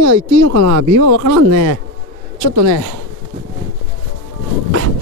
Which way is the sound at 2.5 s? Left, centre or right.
Right.